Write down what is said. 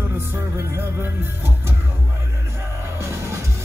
To serve in heaven.